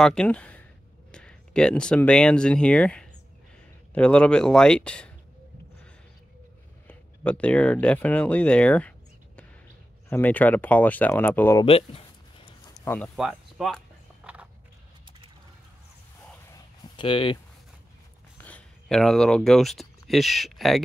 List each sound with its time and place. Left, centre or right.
0.0 s speech: centre
6.9 s speech: centre
10.0 s speech: centre
11.6 s speech: left
12.7 s speech: centre
14.2 s a sound: centre
16.4 s a sound: centre
18.4 s speech: centre